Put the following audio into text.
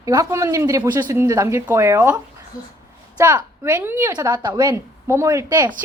이거 학부모님들이 보실 수 있는데 남길 거예요. 자, when you, 자, 나왔다. when 뭐뭐일 때.